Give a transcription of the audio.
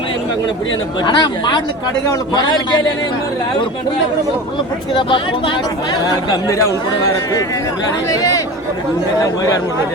ஆனா மாடுல கடுக ஒரு புள்ள கூட ஒரு புள்ள பிடிக்குதாப்பா. கம்மியா உன் கூட வேற.